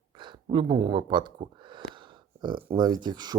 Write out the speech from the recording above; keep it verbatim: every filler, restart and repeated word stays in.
В будь-якому випадку, е, навіть якщо